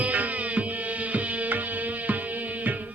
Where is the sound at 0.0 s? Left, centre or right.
Right.